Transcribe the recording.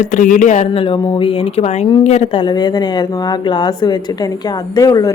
3D ആയിരുന്നല്ലോ movie. എനിക്ക് ഭയങ്കര തലവേദനയായിരുന്നു. ആ ഗ്ലാസ് വെച്ചിട്ട് എനിക്ക് അതേ ഉള്ളൊരു.